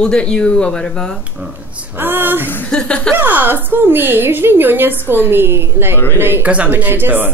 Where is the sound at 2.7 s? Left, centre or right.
Centre.